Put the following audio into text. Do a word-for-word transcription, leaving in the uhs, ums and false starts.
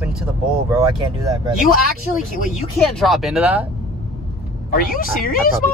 Into the bowl, bro. I can't do that, bro. You actually can't. Wait, you can't drop into that? Are you serious? I, I probably